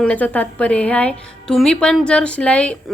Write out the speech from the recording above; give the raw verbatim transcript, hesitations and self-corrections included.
सांगण्याचं तात्पर्य हे आहे, तुम्ही पण जर शिलाई.